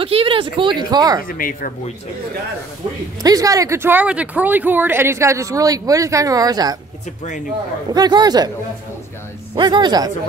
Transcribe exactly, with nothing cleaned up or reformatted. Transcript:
Look, he even has a cool looking car. He's a Mayfair boy too. He's got a guitar with a curly cord, and he's got this really, what is kind of car is that? It's a brand new car. What kind of car is it? What kind of car is that? It's a